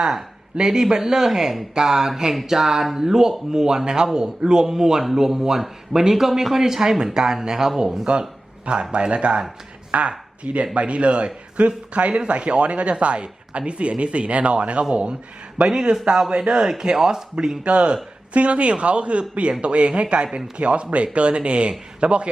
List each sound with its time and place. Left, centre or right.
0.5 s speech: right
4.7 s speech: centre
8.1 s speech: right
15.6 s speech: right
17.6 s speech: right